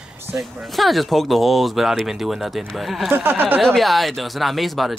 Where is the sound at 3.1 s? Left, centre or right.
Right.